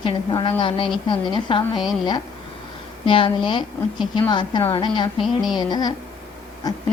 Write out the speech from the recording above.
എടുത്തോളാം. കാരണം എനിക്കൊന്നിനും സമയമില്ല. രാവിലെ ഉച്ചയ്ക്ക് മാത്രമാണ് ഞാൻ ഫീഡ് ചെയ്യുന്നത്. അത്ര.